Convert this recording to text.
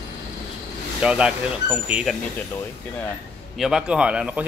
Cho ra cái lượng không khí gần như tuyệt đối. Chứ là nhiều bác cứ hỏi là nó có.